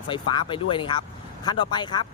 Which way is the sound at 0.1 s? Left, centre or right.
Centre.